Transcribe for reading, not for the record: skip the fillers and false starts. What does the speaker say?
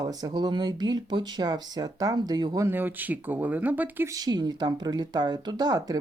Головний біль почався там, де його не очікували. На батьківщині там прилітає туди,